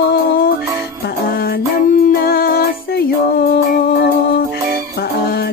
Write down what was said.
Paalam na sa'yo. Paalam.